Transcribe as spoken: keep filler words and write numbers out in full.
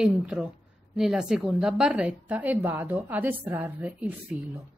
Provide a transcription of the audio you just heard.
Entro nella seconda barretta e vado ad estrarre il filo.